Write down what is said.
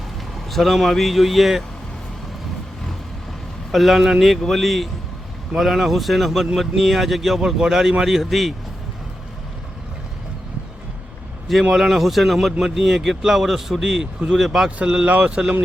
શરમ આવી જોઈએ. અલ્લાહના નેક વલી મૌલાના હુસેન અહમદ મદનીએ આ જગ્યા ઉપર કોડારી મારી હતી, જે મૌલાના હુસેન અહમદ મદનીએ કેટલા વર્ષ સુધી હુજુરે પાક સલ્લલ્લાહુ અલૈહિ વસલ્લમની.